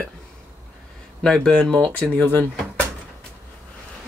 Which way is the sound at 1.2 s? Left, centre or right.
Centre.